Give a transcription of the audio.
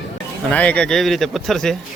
અને અહીંયા કંઈક એવી રીતે પથ્થર છે.